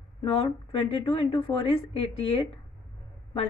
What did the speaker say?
Now 22 into 4 is 88.